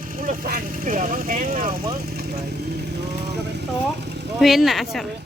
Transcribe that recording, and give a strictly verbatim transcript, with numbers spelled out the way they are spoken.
กูละสั่งเสือมาแข้งเอามึง เว้นนะจ๊ะ